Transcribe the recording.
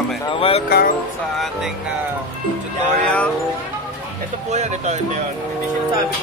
Welcome sa ating tutorial. Ito po yun, ito yun. Hindi sinasabi ko.